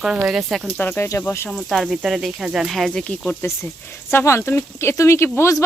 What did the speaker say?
করা হয়ে গেছে, এখন তরকারিটা বসামো। তার ভিতরে দেখা যান হ্যাঁ যে কি করতেছে। সাফান, তুমি কি বুঝবা?